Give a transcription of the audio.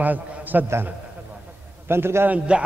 صد عنها. فأنت تلقى.